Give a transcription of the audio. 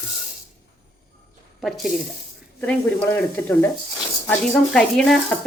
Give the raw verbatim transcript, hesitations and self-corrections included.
പച്ചരി ഇടാം. ഇത്രയും കുരുമുളക് എടുത്തിട്ടുണ്ട്. അധികം കരിയണ.